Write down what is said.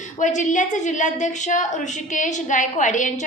व जिल्ह्याचे जिल्हाध्यक्ष ऋषिकेश गायकवाड यांच्या.